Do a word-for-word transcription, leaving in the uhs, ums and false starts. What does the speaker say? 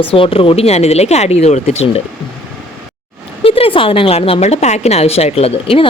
Rose water കൂടി ഞാൻ ഇതിലേക്ക് ആഡ് ചെയ്ത് കൊടുത്തിട്ടുണ്ട്. ഇത്രയും സാധനങ്ങളാണ് നമ്മളുടെ പാക്കിന് ആവശ്യമായിട്ടുള്ളത്. ഇനി.